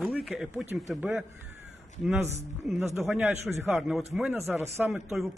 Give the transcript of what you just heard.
Велике, і потім тебе наздоганяє щось гарне. От в мене зараз саме той випадок.